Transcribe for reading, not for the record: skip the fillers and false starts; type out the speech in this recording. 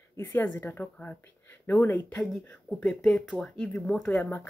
Hisia zitatoka wapi? Na wewe unahitaji kupepetwa hivi moto ya makaa.